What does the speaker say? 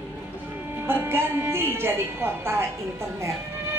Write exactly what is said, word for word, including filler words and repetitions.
Berganti jadi kota internet.